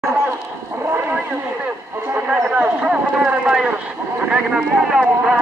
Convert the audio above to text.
Ryan Smit. We kijken naar Salvador Meijers. We kijken naar Milan.